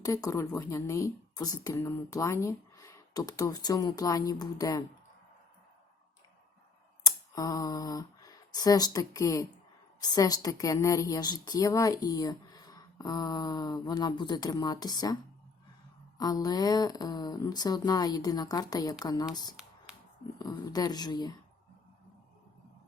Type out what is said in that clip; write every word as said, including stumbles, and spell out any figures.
Король вогняний в позитивному плані. Тобто в цьому плані буде а, все ж таки, все ж таки енергія життєва, і а, вона буде триматися. Але е, ну, це одна єдина карта, яка нас вдержує.